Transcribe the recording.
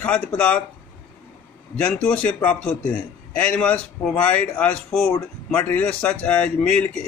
खाद्य पदार्थ जंतुओं से प्राप्त होते हैं। Animals provide us food material such as milk,